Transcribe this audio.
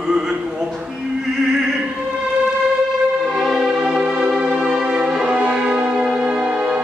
Non plus.